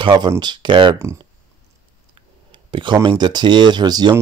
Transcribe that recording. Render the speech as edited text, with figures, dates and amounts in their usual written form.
Covent Garden, becoming the theatre's